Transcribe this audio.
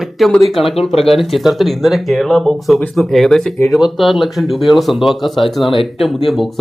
ഏറ്റവും പുതിയ കണക്കുകൾ പ്രകാരം ചിത്രത്തിന് ഇന്നലെ കേരള ബോക്സ് ഓഫീസിലും ഏകദേശം 76 ലക്ഷം രൂപയോളം സ്വന്തമാക്കാൻ സാധിച്ചതാണ് ഏറ്റവും പുതിയ ബോക്സ്.